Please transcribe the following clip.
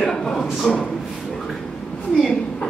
I mean,